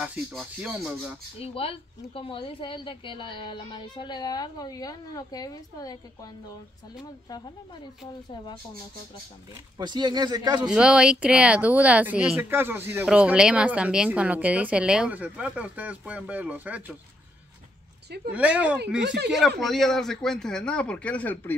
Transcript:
Situación, ¿verdad? Igual, como dice él, de que la Marisol le da algo, yo en lo que he visto de que cuando salimos de trabajar, la Marisol se va con nosotras también. Pues sí, en ese caso. Luego ahí crea dudas y en ese caso, si de problemas también con lo que dice Leo. Se trata, ustedes pueden ver los hechos. Sí, Leo ni siquiera podía darse cuenta de nada porque él es el primero.